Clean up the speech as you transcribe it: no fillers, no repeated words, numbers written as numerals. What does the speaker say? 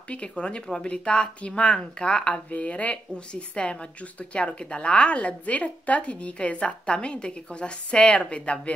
Che con ogni probabilità ti manca avere un sistema giusto, chiaro, che dalla A alla Z ti dica esattamente che cosa serve davvero.